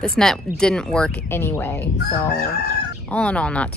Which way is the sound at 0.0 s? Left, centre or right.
Centre.